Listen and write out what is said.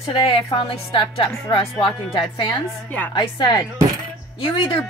Today I finally stepped up for us Walking Dead fans. Yeah. I said, you either